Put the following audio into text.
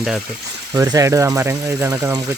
അകത്ത് ഒരു സൈഡ് ആ മരം ഇതണക്ക് നമുക്ക്.